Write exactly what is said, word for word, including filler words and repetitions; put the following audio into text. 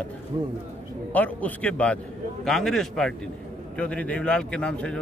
और उसके बाद कांग्रेस पार्टी ने चौधरी देवीलाल के नाम से जो।